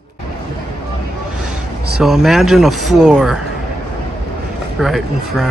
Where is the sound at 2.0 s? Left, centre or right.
Centre.